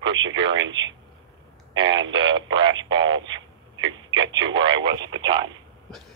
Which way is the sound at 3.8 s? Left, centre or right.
Centre.